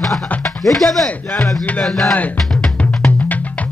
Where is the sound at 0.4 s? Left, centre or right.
Centre.